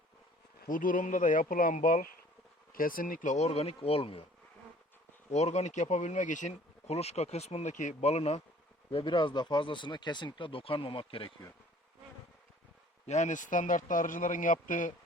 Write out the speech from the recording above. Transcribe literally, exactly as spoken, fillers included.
Bu durumda da yapılan bal kesinlikle organik olmuyor. Organik yapabilmek için kuluçka kısmındaki balına ve biraz da fazlasına kesinlikle dokanmamak gerekiyor. Yani standart arıcıların yaptığı.